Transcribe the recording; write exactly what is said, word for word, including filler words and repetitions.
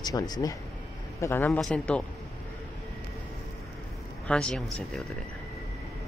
違うんですね。だから難波線と阪神本線ということで。